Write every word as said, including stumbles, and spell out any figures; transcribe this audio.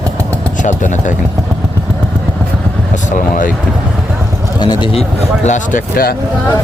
সাবধানে থাকেন। আসসালামু আলাইকুম। এনে দেখি লাস্ট একটা।